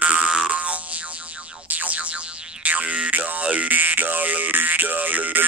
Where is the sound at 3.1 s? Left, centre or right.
Right.